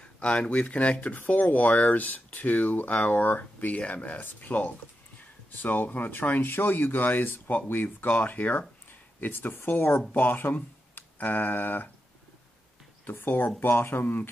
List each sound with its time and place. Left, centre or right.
0.0 s speech: left
1.1 s speech: left
9.2 s speech: left
10.1 s speech: left
13.0 s speech: left